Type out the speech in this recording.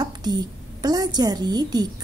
Dipelajari di